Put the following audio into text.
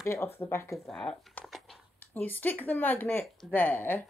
bit off the back of that. You stick the magnet there.